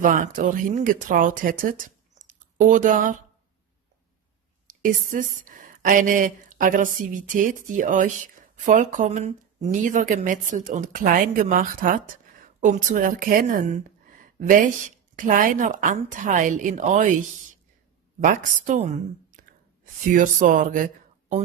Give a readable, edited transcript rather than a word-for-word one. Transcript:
Gewagt oder hingetraut hättet? Oder ist es eine Aggressivität, die euch vollkommen niedergemetzelt und klein gemacht hat, um zu erkennen, welch kleiner Anteil in euch Wachstum, Fürsorge.